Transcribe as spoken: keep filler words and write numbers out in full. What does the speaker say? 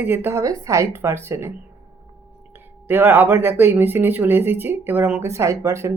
যেতে হবে ষাট পার্সেন্টে। তো এবার আবার দেখো এই মেশিনে চলে এসেছি। এবার আমাকে ষাট পার্সেন্ট।